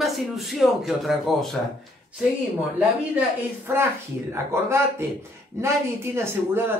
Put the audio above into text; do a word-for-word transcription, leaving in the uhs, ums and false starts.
Más ilusión que otra cosa. Seguimos, la vida es frágil, acordate, nadie tiene asegurada.